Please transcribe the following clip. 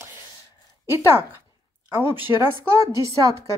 Итак, общий расклад. Десятка